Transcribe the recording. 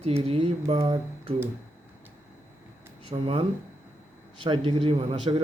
3 ভাগ 2 সমান 60 ডিগ্রি মান। আশা করি।